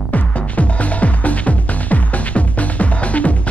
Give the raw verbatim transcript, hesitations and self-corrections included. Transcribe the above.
(no speech)